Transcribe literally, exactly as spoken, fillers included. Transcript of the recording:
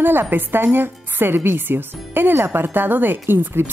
La pestaña Servicios en el apartado de Inscripción.